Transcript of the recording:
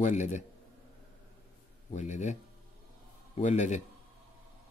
ولا ده ولا ده ولا ده؟